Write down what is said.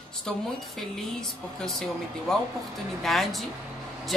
Estou muito feliz porque o Senhor me deu a oportunidade de